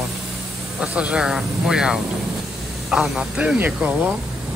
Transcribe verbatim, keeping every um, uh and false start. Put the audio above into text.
Od pasażera moje auto. A na tylnie koło.